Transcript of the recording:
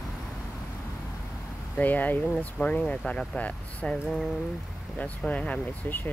But yeah, even this morning I got up at 7. That's when I had my sushi.